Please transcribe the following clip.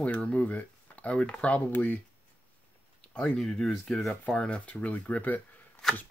Remove it. I would probably, all you need to do is get it up far enough to really grip it. Just